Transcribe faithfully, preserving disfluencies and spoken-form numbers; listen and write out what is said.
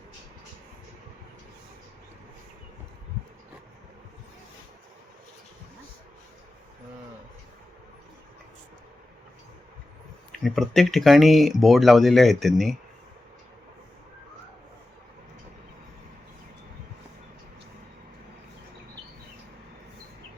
आणि प्रत्येक ठिकाणी बोर्ड लावलेले आहेत त्यांनी.